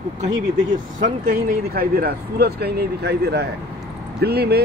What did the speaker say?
कहीं भी देखिए, सन कहीं नहीं दिखाई दे रहा है, सूरज कहीं नहीं दिखाई दे रहा है। दिल्ली में।